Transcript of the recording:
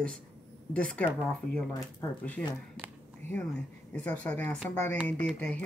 Discover off of your life purpose. Yeah, healing is upside down. Somebody ain't did that.